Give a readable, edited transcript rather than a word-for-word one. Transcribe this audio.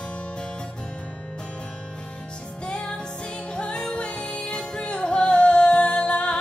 She's dancing her way through her life.